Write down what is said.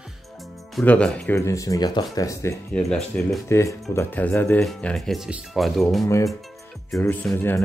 Burada da gördüyünüz kimi yataq dəsti yerləşdirilibdir. Bu da təzədir, yəni heç istifadə olunmayıb. Görürsünüz, yəni.